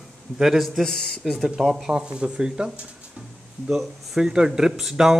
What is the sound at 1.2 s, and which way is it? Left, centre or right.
Speech, centre.